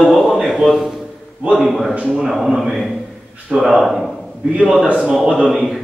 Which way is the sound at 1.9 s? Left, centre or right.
Right.